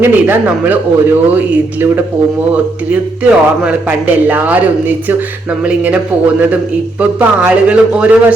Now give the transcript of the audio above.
അങ്ങനെ ഇതാ നമ്മൾ ഓരോ ഇതിലൂടെ പോകുമ്പോൾ ഒത്തിരി ഒത്തിരി ഓർമ്മകൾ. പണ്ട് എല്ലാവരും ഒന്നിച്ചു നമ്മളിങ്ങനെ പോകുന്നതും ഇപ്പൊ ആളുകളും ഓരോ.